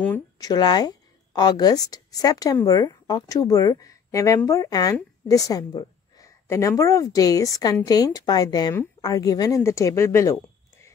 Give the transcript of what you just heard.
July, August, September, October, November and December. The number of days contained by them are given in the table below.